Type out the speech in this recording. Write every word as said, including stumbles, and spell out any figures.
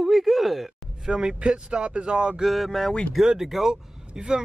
We good. Feel me? Pit stop is all good, man. We good to go. You feel me?